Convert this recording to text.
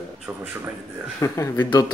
Çok hoşuma gidiyor. Bir.